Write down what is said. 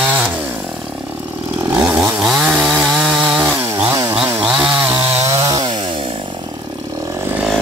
(no speech)